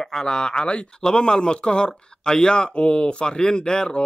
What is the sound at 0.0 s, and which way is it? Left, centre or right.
Speech, centre.